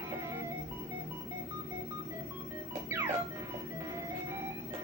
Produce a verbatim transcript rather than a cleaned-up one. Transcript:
(no speech)